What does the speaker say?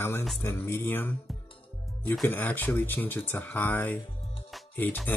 Balanced and medium. You can actually change it to high,